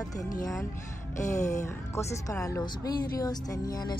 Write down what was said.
Tenían cosas para los vidrios, tenían.